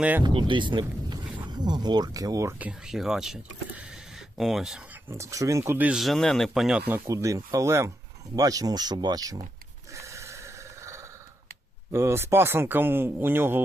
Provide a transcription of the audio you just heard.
Кудись не. Орки, орки фігачать. Ось. Що він кудись жене, непонятно куди. Але бачимо, що бачимо. З пасанком у нього.